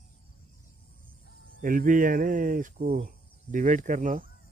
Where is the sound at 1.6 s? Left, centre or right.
Right.